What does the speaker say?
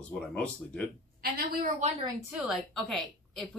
Is what I mostly did. And then we were wondering too, like, okay, if